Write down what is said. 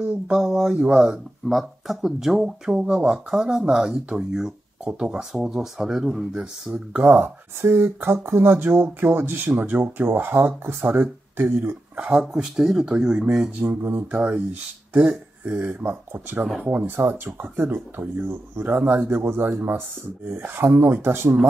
場合は全く状況がわからないということが想像されるんですが、正確な状況、自身の状況を把握しているというイメージングに対して、こちらの方にサーチをかけるという占いでございます。反応いたしま